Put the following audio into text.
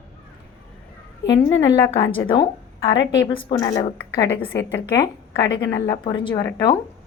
எண்ணெய் நல்லா காஞ்சதும் அரை டேபிள் ஸ்பூன் அளவுக்கு கடுகு சேர்த்துருக்கேன். கடுகு நல்லா பொரிஞ்சு வரட்டும்.